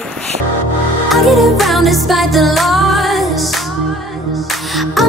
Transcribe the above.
I get around despite the loss.